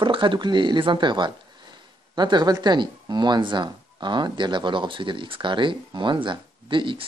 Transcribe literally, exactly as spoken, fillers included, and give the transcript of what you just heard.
فرق هادوك les intervalles. L'intervalle الثاني moins un un ديال la valeur absolue ديال x carré moins un dx.